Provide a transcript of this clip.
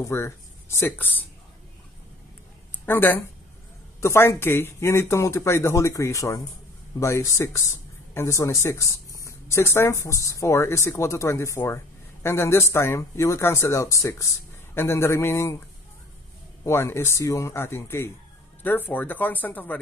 Over 6. And then, to find k, you need to multiply the whole equation by 6. And this one is 6. 6 times 4 is equal to 24. And then this time, you will cancel out 6. And then the remaining 1 is yung ating k. Therefore, the constant of